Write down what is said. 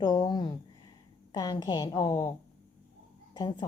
รงๆ กางแขนออก ทั้งส